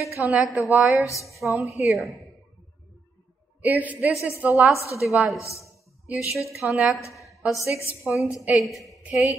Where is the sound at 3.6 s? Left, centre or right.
Right.